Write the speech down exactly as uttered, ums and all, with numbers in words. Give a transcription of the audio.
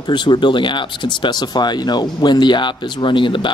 Who are building apps can specify, you know, when the app is running in the background.